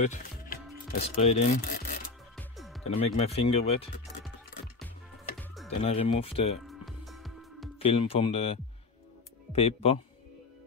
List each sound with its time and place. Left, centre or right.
0.0 s music: left
0.9 s speech: centre
2.3 s music: centre
2.8 s speech: centre
5.8 s speech: centre
6.6 s music: centre
7.8 s speech: centre